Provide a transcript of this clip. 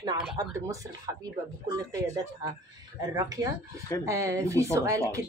على أرض مصر الحبيبة بكل قياداتها الراقية. في سؤال كده.